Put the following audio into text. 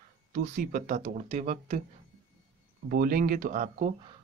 तुलसी पत्ता तोड़ते वक्त बोलेंगे तो आपको।